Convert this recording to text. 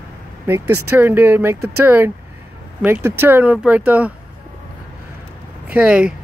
Make this turn, dude. Make the turn. Make the turn, Roberto. Okay.